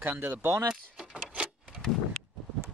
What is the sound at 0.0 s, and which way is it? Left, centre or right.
Speech, right.